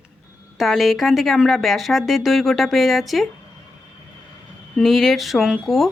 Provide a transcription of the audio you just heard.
তাহলে এখান থেকে আমরা ব্যাসার্ধের দৈর্ঘ্যটা পেয়ে যাচ্ছি। নিরেট শঙ্কু।